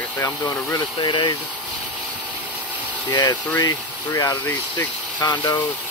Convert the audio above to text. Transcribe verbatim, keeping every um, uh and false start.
I say, I'm doing a real estate agent. She had three, three out of these six condos.